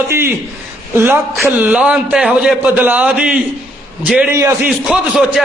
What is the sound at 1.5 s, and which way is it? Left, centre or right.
Speech, centre.